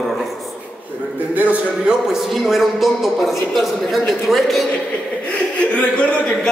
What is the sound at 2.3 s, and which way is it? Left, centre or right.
A man's voice, centre.